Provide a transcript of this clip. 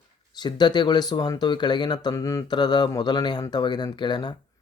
ಸಿದ್ಧತೆಗೊಳಿಸುವ ಹಂತವು ಕೆಳಗಿನ ತಂತ್ರದ ಮೊದಲನೇ ಹಂತವಾಗಿದೆ ಅಂತ ಕೇಳ್ಯಾನ.